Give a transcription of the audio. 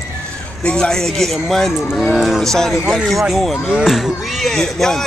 Niggas out here getting money, man. That's all they gotta keep doing, man. Get money.